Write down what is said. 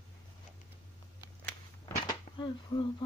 Robot.